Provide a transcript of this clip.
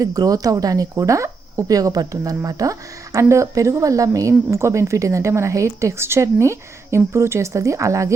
Growth అవడానికి కూడా ఉపయోగపడుతుంది అనమాట. అండ్ పెరుగు వల్ల మెయిన్ ఇంకో బెనిఫిట్ ఏంటంటే మన హెయిర్ టెక్స్చర్ని ఇంప్రూవ్ చేస్తుంది. అలాగే.